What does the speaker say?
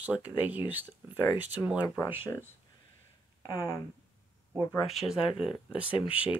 Look, they used very similar brushes, or brushes that are the same shape.